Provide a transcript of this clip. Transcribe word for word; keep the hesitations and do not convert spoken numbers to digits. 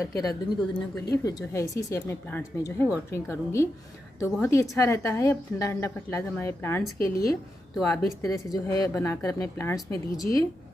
करके रख दूँगी दो दिनों के लिए, फिर जो है इसी से अपने प्लांट्स में जो है वाटरिंग करूँगी। तो बहुत ही अच्छा रहता है अब ठंडा ठंडा फर्टिलाइज़र हमारे प्लांट्स के लिए। तो आप भी इस तरह से जो है बनाकर अपने प्लांट्स में दीजिए।